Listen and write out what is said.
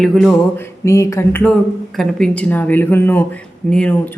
వెలుగులో నీ కంట్లో కనిపించిన వెలుగులను నేను.